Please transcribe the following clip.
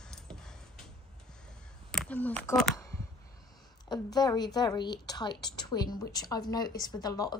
Then we've got a very, very tight twin, which I've noticed with a lot of